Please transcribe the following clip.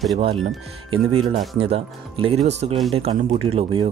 പരിപാലനം എന്നിവയിലുള്ള അജ്ഞത, ലഹരി വസ്തുക്കളുടെ കണ്ണും പൂട്ടിയുള്ള ഉപയോഗം.